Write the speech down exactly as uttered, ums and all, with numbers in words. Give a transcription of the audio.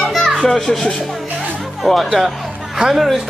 Sure, sure, sure, sure. All right, now, Hannah is.